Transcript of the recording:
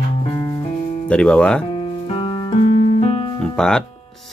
Dari bawah 4,